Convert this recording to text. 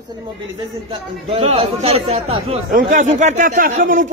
Să-l imobilizezi doar în cazul în care te atacă. În cazul în care te atacă, mă, nu.